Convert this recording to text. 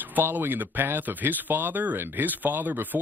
Following in the path of his father and his father before.